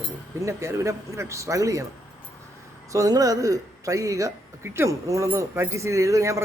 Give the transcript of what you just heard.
പിന്നെ കയറി വരാൻ ഭയങ്കര സ്ട്രഗിൾ ചെയ്യണം. സോ നിങ്ങളത് ട്രൈ ചെയ്യുക, കിട്ടും. നിങ്ങളൊന്ന് പ്രാക്ടീസ് ചെയ്ത് എഴുതുക. ഞാൻ.